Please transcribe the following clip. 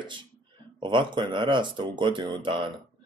Ovako je narastao u godinu dana.